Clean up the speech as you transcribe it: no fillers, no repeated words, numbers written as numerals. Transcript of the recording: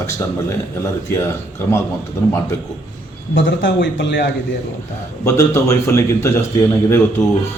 ಪಾಕಿಸ್ತಾನ ಮೇಲೆ ಎಲ್ಲ ರೀತಿಯ ಕ್ರಮ ಆಗುವಂಥದ್ದನ್ನು ಮಾಡಬೇಕು. ಭದ್ರತಾ ವೈಫಲ್ಯ ಆಗಿದೆ ಅನ್ನುವಂಥ. ಭದ್ರತಾ ವೈಫಲ್ಯಕ್ಕಿಂತ ಜಾಸ್ತಿ ಏನಾಗಿದೆ ಇವತ್ತು.